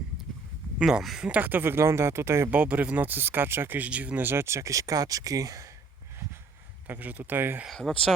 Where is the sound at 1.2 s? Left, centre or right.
Right.